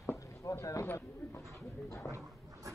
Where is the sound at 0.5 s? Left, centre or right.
Left.